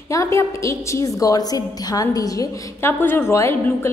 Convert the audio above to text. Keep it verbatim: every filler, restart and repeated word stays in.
यहाँ पे आप एक चीज़ गौर से ध्यान दीजिए कि आपको जो royal blue colour.